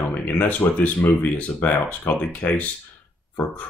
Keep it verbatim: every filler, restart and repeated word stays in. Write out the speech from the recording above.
And that's what this movie is about. It's called The Case for